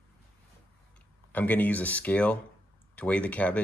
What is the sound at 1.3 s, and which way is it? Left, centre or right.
Speech, centre.